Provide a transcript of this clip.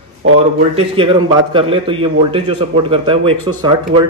और वोल्टेज की अगर हम बात कर ले तो ये वोल्टेज जो सपोर्ट करता है वो 160 वोल्ट।